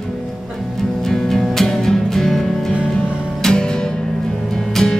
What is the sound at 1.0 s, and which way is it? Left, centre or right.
Music, centre.